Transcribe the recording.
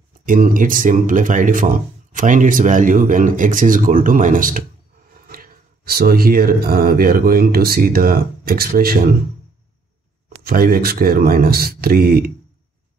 In its simplified form. Find its value when x is equal to minus 2. So here we are going to see the expression 5x square minus 3.